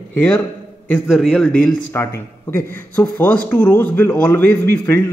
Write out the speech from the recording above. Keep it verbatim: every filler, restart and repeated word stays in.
Here is the real deal starting. Okay, so first two rows will always be filled.